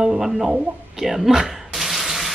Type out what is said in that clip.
Vara naken.